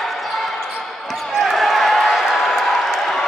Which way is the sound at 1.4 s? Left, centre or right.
Centre.